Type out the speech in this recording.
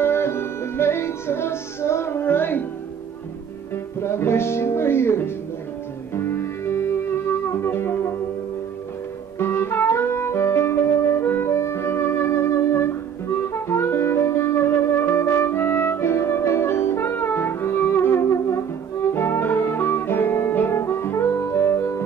That makes us alright. But I wish you were here tonight.